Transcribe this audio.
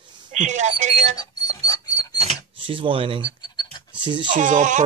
Is she happy again? She's whining. She's all